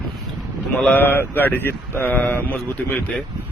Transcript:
तुम्हाला गाडीची मजबूती मिळते.